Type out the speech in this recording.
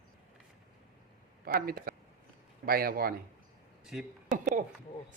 ปาดมีแต่ใบละพ่อนี่ 10 โอ้โห